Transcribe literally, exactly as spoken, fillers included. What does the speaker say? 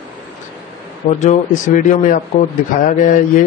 और जो इस वीडियो में आपको दिखाया गया है ये।